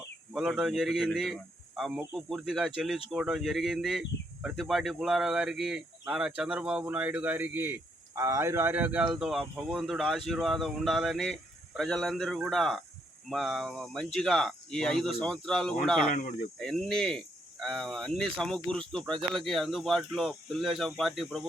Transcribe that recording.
కొలవటం జరిగింది. ఆ మొక్కు పూర్తిగా చెల్లించుకోవడం జరిగింది. ప్రత్తిపాటి పుల్లారావు గారికి, నారా చంద్రబాబు నాయుడు గారికి ఆ ఆయుర ఆరోగ్యాలతో ఆ భగవంతుడు ఆశీర్వాదం ఉండాలని, ప్రజలందరూ కూడా మంచిగా ఈ 5 సంవత్సరాలు కూడా అన్ని సమకూరుస్తూ ప్రజలకి అందుబాటులో తెలుగుదేశం పార్టీ ప్రభుత్వం.